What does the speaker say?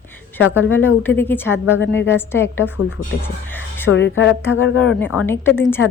সকালবেলা উঠে দেখি ছাদ বাগানের গাছটা একটা ফুল ফুটেছে। শরীর খারাপ থাকার কারণে অনেকটা দিন ছাদ